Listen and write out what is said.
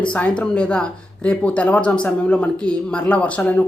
సాయంత్రం లేదా రేపు తెల్లవారుజాము సమయంలో మనకి మరలా వర్షాలను.